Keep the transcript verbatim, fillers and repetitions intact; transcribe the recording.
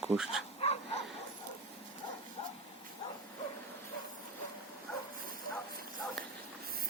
Кущ.